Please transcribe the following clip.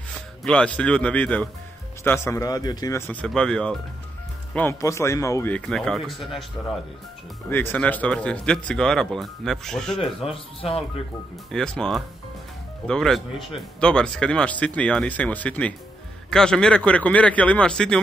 Gledat ćete ljudi na videu šta sam radio, čime sam se bavio, ali uglavnom posla ima uvijek nekako. Uvijek se nešto radi. Uvijek se nešto vrti. Gdje ti cigara, bolan? Ne pušiš? Kod tebe, znaš da smo samo malo prije kupili. Jesmo, a? Dobro je. Dobar si kad imaš sitniji, ja nisam imao sitniji. Kaže Mireku, rekao Mirek, jel imaš sitniji?